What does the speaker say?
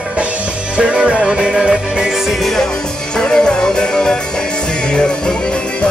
Turn around and let me see ya. Turn around and let me see ya.